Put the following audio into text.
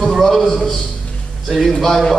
For the roses. So you can buy your